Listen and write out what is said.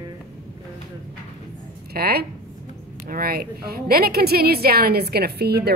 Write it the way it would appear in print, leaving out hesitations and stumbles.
Okay? All right. Then it continues down and is going to feed the